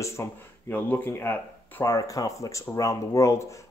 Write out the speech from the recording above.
From looking at prior conflicts around the world.